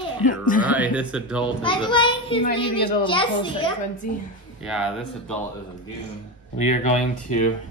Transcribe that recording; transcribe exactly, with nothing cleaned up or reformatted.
You're right, this adult is a By the way, his name You might need to get is a little Jesse. closer, Quincy. Yeah, this adult is a goon. We are going to